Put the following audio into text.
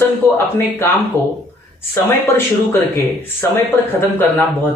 को अपने काम को समय पर शुरू करके समय पर खत्म करना बहुत।